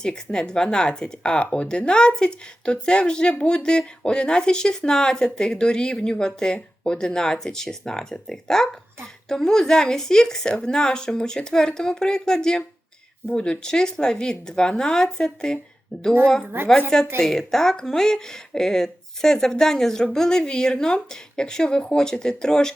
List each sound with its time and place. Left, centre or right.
0.0 s speech: centre
17.2 s speech: centre